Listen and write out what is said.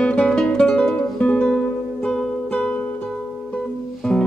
(no speech)